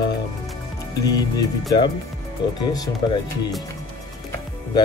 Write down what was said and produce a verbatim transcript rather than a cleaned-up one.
Li inevitab, ok, se yon bagay ki.